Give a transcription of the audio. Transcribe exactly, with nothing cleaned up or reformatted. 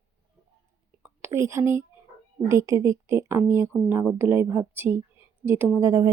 তো এখানে দেখতে দেখতে আমি এখন নাগরদোলায় ভাবছি যে তোমার দাদাভাই।